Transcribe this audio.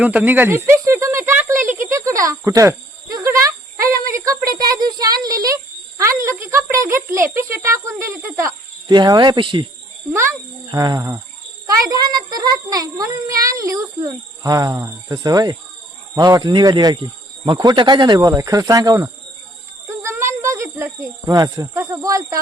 घेऊन तर निघाली. ती पिशवी तुम्ही टाकलेली की तिकडं. कुठं? तिकडं. त्याच्यामध्ये कपडे त्या दिवशी आणलेले, आणलं की कपडे घेतले, पिशवी टाकून दिली तिथं. ते हवंय पिशी. मग? हा हा हा. काय ध्यानात तर राहत नाही म्हणून मी आणली उचलून. हा, तसं होय. मला वाटलं निघाली काय की. मग खोटं काय झालंय बोलाय, खरं सांगाव ना. तुमचं मन बघितलं की. कुणाचं? कसं बोलता.